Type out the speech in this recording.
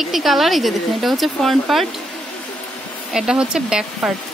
একটি কালার, এই যে দেখুন, এটা হচ্ছে ফ্রন্ট পার্ট, এটা হচ্ছে ব্যাক পার্ট।